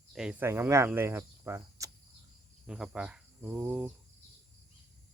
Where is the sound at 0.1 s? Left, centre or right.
Centre.